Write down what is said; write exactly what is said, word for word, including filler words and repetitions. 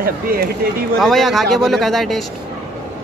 हाँ भैया, खा के बोलो कैसा है टेस्ट।